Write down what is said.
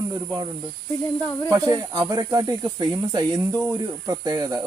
ഒരുപാടുണ്ട്. പിന്നെന്താ അവര്? പക്ഷെ അവരെക്കാട്ടിയൊക്കെ ഫേമസ് ആയി എന്തോ ഒരു പ്രത്യേകത.